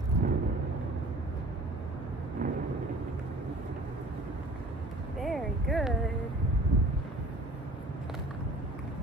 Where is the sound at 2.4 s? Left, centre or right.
Right.